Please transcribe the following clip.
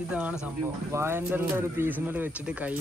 ഇതാണ് സംഭവം. വായന്റെ ഒരു പീസ് മേലെ വെച്ചിട്ട് കൈ.